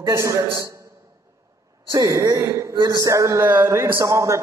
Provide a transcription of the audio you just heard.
Okay, students. See, I will read some of the